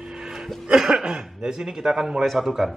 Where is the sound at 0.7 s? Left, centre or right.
Centre.